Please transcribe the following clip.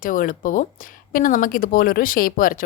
ഏറ്റവും എളുപ്പവും. പിന്നെ നമുക്കിതുപോലൊരു ഷേപ്പ് വരച്ചു.